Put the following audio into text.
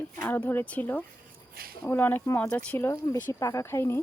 আরও ধরেছিল, ওগুলো অনেক মজা ছিল, বেশি পাকা খাইনি।